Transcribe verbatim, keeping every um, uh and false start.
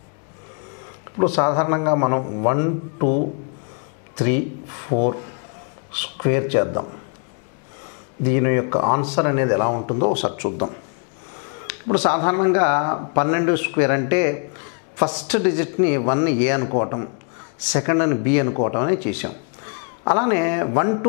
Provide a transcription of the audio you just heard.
ఇప్పుడు సాధారణంగా మనం one two three four square చేద్దాం. దీని యొక్క ఆన్సర్ అనేది ఎలా ఉంటుందో ఒకసారి చూద్దాం. ఇప్పుడు సాధారణంగా పన్నెండు స్క్వేర్ అంటే ఫస్ట్ డిజిట్ని వన్ ఏ అనుకోవటం, సెకండ్ అని బి అనుకోవటం అనేది చేసాం. అలానే వన్ టూ.